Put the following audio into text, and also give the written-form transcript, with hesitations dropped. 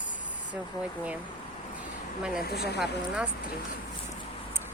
Сьогодні в мене дуже гарний настрій.